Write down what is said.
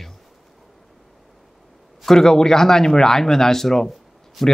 그러니까 우리가 하나님을 알면 알수록 우리가